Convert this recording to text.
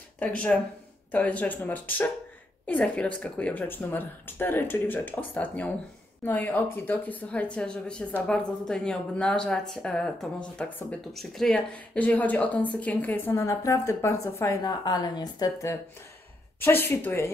Także to jest rzecz numer 3 i za chwilę wskakuję w rzecz numer 4, czyli w rzecz ostatnią. No i okidoki, słuchajcie, żeby się za bardzo tutaj nie obnażać, to może tak sobie tu przykryję. Jeżeli chodzi o tą sukienkę, jest ona naprawdę bardzo fajna, ale niestety prześwituje.